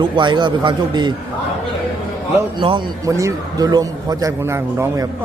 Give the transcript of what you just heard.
ลุกไวก็เป็นความโชคดี แล้วน้องวันนี้โดยรวมพอใจผลงานของน้องไหมครับ?